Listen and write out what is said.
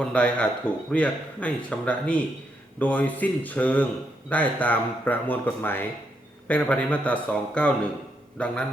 คนใดอาจถูกเรียกให้ชำระหนี้โดยสิ้นเชิงได้ตามประมวลกฎหมายแพ่งและพาณิชย์มาตรา 291 ดังนั้น